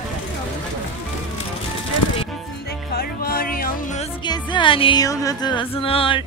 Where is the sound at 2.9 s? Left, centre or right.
Left.